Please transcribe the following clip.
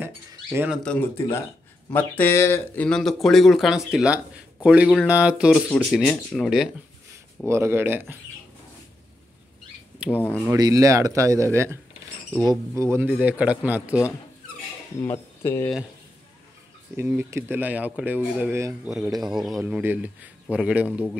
ಏನಂತ ಗೊತ್ತಿಲ್ಲ. ಮತ್ತು ಇನ್ನೊಂದು ಕೋಳಿಗಳು ಕಾಣಿಸ್ತಿಲ್ಲ, ಕೋಳಿಗಳ್ನ ತೋರಿಸ್ಬಿಡ್ತೀನಿ ನೋಡಿ. ಹೊರಗಡೆ ನೋಡಿ ಇಲ್ಲೇ ಆಡ್ತಾ ಇದ್ದಾವೆ. ಒಂದಿದೆ ಕಡಕ್ನಾಥು, ಮತ್ತು ಇನ್ನು ಮಿಕ್ಕಿದ್ದೆಲ್ಲ ಯಾವ ಕಡೆ ಹೋಗಿದ್ದಾವೆ ಹೊರಗಡೆ. ಅಲ್ಲಿ ನೋಡಿ, ಅಲ್ಲಿ ಹೊರಗಡೆ ಒಂದು.